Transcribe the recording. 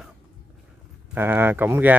Cổng ra.